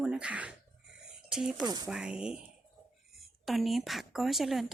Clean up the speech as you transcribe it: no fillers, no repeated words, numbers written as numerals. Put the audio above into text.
นะคะ ที่ปลูกไว้ ตอนนี้ผักก็เจริญ